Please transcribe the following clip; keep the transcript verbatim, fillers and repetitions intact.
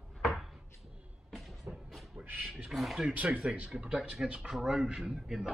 which is going to do two things. It's going to protect against corrosion in the